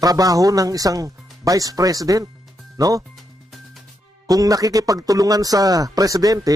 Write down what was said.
Trabaho ng isang vice president, no? Kung nakikipagtulungan sa presidente,